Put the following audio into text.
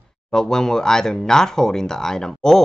But when we're either not holding the item